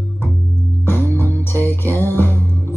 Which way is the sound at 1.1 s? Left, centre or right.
Left.